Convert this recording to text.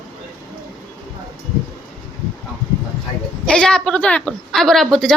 এই যে আপর তো, আপর আপর আব্বুতে।